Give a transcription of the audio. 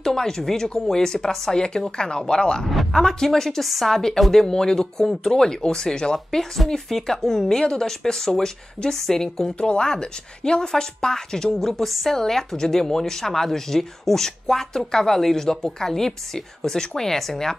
Mais vídeo como esse para sair aqui no canal, bora lá! A Makima, a gente sabe, é o demônio do controle, ou seja, ela personifica o medo das pessoas de serem controladas. E ela faz parte de um grupo seleto de demônios chamados de os Quatro Cavaleiros do Apocalipse. Vocês conhecem, né? A